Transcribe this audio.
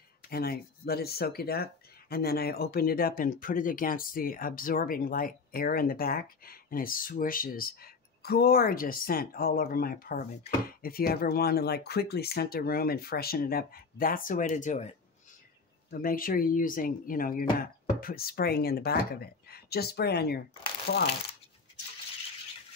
And I let it soak it up. And then I open it up and put it against the absorbing light air in the back, and it swishes. Gorgeous scent all over my apartment. If you ever want to like quickly scent a room and freshen it up, that's the way to do it. But make sure you're using, you know, you're not spraying in the back of it. Just spray on your cloth.